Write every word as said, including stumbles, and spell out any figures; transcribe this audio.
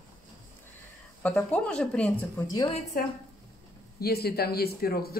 По такому же принципу делается, если там есть пирог с